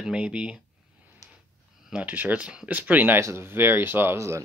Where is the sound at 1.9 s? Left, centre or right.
Centre.